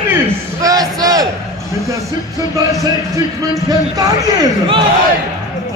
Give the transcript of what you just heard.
Dennis. Wessel. Mit der 17 bei 60 München Daniel.